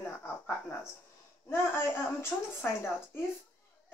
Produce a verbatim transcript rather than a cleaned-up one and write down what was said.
Are our partners. Now I am trying to find out if.